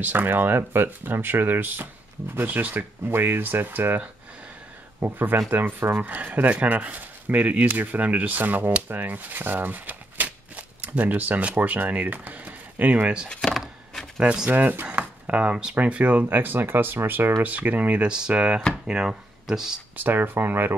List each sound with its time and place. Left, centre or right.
0.0 s speech: right
6.0 s speech: right
13.4 s a sound: centre
14.5 s speech: right
14.9 s a sound: right
15.7 s speech: right
16.3 s speech: right
18.0 s speech: centre
20.0 s speech: right